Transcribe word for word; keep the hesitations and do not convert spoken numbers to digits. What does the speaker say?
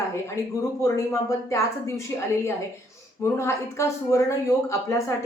आहे आणि गुरुपौर्णिमा पण त्याच दिवशी आलेली आहे, म्हणून हा इतका सुवर्ण योग आपल्यासाठी.